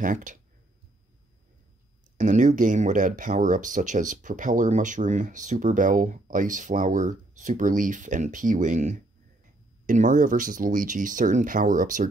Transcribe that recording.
Impact. And the new game would add power-ups such as Propeller Mushroom, Super Bell, Ice Flower, Super Leaf, and P-Wing. In Mario vs. Luigi, certain power-ups are